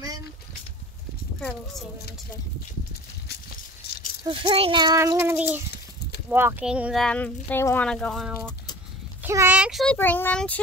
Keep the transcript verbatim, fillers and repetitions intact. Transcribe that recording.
I haven't seen them today. Right now I'm gonna be walking them. They want to go on a walk. Can I actually bring them to